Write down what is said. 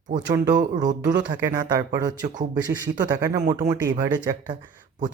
প্রচণ্ড রোদ্দুরও থাকে না, তারপর হচ্ছে খুব বেশি শীতও থাকে না, মোটামুটি এভারেজ একটা।